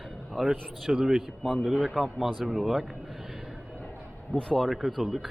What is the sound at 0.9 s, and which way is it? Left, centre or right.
Speech, centre.